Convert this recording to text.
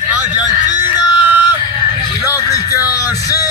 Argentina! Lovely girl.